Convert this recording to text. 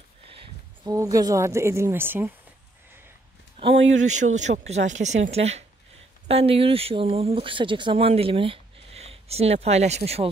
Bu göz ardı edilmesin. Ama yürüyüş yolu çok güzel kesinlikle. Ben de yürüyüş yolumun bu kısacık zaman dilimini sizinle paylaşmış oldum.